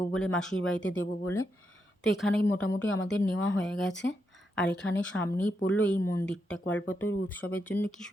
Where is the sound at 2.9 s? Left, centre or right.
Left.